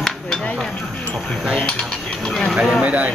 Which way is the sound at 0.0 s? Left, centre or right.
Centre.